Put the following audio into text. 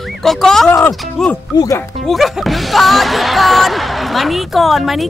โกโก้ อูกะอูกะ หยุดก่อนหยุดก่อนมานี่ก่อนมานี่